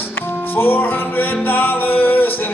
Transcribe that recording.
$400.